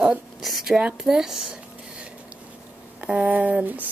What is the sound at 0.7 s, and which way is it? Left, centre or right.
Speech, centre.